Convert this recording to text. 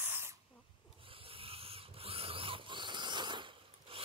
(no speech)